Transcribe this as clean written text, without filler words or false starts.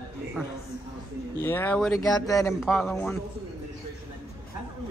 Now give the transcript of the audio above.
Yeah, I would have got that Impala one.